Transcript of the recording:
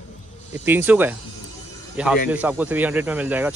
ये 300 का है। ये हाफ स्लीव्स आपको 300 में मिल जाएगा।